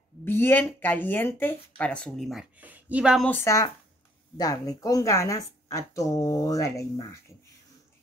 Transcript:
Bien caliente para sublimar. Y vamos a darle con ganas a toda la imagen.